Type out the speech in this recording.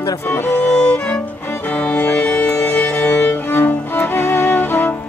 De la forma.